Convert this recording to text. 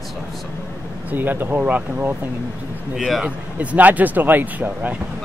Stuff. So you got the whole rock and roll thing, and it's not just a light show, right?